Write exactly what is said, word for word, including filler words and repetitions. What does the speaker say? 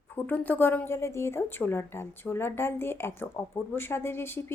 ফুটন্ত গরম জলে দিয়ে দাও ছোলার ডাল। ছোলার ডাল দিয়ে এত অপূর্ব স্বাদের রেসিপি।